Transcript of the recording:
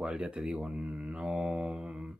Cual ya te digo, no.